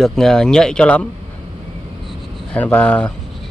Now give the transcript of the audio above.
Được nhạy cho lắm. Và.